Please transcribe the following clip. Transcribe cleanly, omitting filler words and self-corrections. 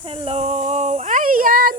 Hello! Ayan!